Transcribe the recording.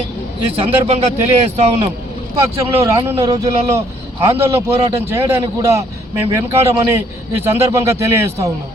ఈ సందర్భంగా తెలియజేస్తా ఉన్నాం. పక్షంలో రానున్న రోజులలో ఆందోళన పోరాటం చేయడానికి కూడా మేము వెనకాడమని ఈ సందర్భంగా తెలియజేస్తా ఉన్నాం.